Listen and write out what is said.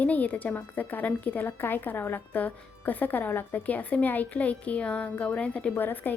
नाही आहे त्याच्या मागचं कारण की त्याला काय करावं लागतं, कसं करावं लागतं, की असं मी ऐकलं आहे की गौराईंसाठी बरंच काही.